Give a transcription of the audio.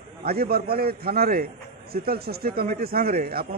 ଆଜି ବରପାଲି ଥାନାରେ ଶୀତଳ ଷଷ୍ଠୀ କମିଟି ସାଙ୍ଗରେ ଆପଣ।